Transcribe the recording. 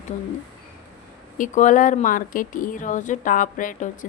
ఈ కోలార్ మార్కెట్ ఈరోజు top rate వచ్చేసి.